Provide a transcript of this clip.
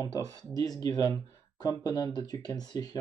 Of this given component that you can see here.